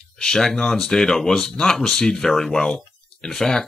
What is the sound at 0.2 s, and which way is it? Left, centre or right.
Speech, centre.